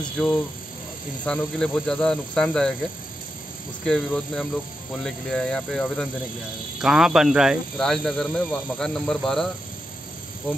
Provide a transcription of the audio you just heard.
जो इंसानों के लिए बहुत ज़्यादा नुकसानदायक है, उसके विरोध में हम लोग बोलने के लिए आए, यहाँ पे आवेदन देने के लिए आए हैं। कहाँ बन रहा है? राजनगर में मकान नंबर 12। ओम।